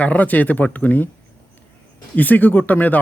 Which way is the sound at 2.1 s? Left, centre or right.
Left.